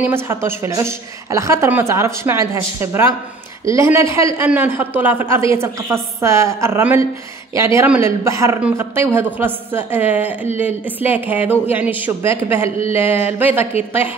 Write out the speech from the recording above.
ما تحطوش في العش على خاطر ما تعرفش، ما عندهاش خبره. لهنا الحل ان نحطوا لها في الأرضية القفص الرمل، يعني رمل البحر، نغطيو هذو خلاص الاسلاك هذو، يعني الشباك، به البيضة كي تطيح.